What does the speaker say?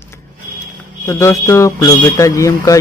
तो दोस्तों क्लोबेटा जीएम का।